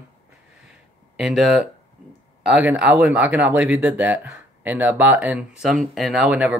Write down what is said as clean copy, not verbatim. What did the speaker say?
And I cannot believe he did that. And I would never.